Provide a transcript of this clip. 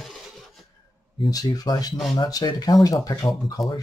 You can see flashing on that side. The camera's not picking up in colours.